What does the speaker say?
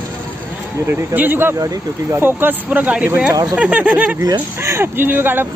ये रेडी कर जीजू का गाड़ी, क्योंकि गाड़ी फोकस पूरा गाड़ी पे है। 400 किलोमीटर चल चुकी है। जीजू का गाड़ी।